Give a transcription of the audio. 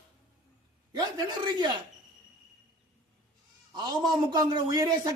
ஏன் திணறீங்க? அமமுகங்கிற உயரிய.